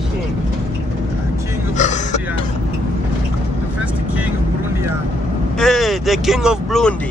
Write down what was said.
King of Burundian. The first king of Burundian. Hey, the king of Burundi.